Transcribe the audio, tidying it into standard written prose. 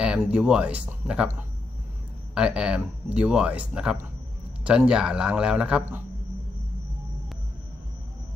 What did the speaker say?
Am divorced นะครับ I am divorced นะครับ ฉันหย่าร้างแล้วนะครับ。